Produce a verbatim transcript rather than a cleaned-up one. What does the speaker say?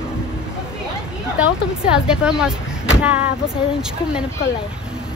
Então, tô muito ansiosa. Depois eu mostro pra vocês a gente comendo picolé.